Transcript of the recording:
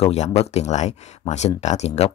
Cô giảm bớt tiền lãi mà xin trả tiền gốc.